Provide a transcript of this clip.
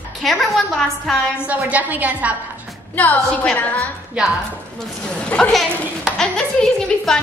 Cameron won last time. So we're definitely going to sabotage her. No, we're not. So she can't win. Yeah, let's do it. Okay, and this video is going to be fun.